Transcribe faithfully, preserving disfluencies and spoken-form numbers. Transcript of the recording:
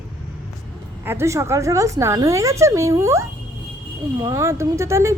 এত সকাল সকাল স্নান হয়ে গেছে মেহু? ও মা, তুমি তো তাহলে।